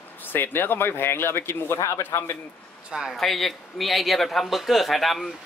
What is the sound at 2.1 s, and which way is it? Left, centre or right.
Speech, left.